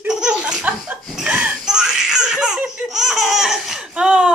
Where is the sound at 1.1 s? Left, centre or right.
Centre.